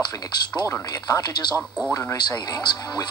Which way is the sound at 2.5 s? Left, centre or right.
Left.